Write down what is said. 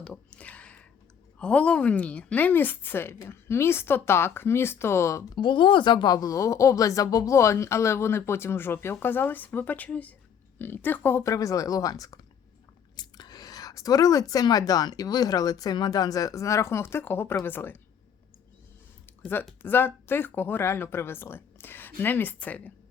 Головні, не місцеві. Місто так, місто було за бабло, область за бабло, але вони потім в жопі оказались, вибачаюсь. Тих, кого привезли, Луганськ. Створили цей майдан і виграли цей майдан за рахунок тих, кого привезли. За тих, кого реально привезли. Не місцеві.